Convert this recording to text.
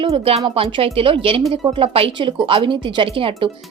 గ్రామ పంచాయతీలో 8 కోట్ల పైచిలుకు అవినీతి జరిగినట్టు.